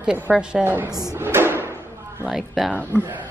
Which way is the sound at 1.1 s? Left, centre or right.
Right.